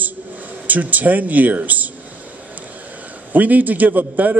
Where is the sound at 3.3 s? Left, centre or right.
Right.